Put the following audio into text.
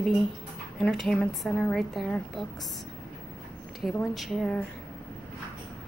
Entertainment center right there, books, table and chair.